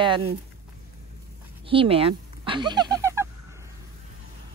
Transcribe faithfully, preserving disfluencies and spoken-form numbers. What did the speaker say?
And He-Man.